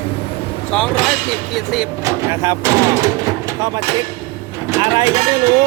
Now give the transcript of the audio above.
210-10นะครับก็ เข้ามาเช็ค อะไรยังไม่รู้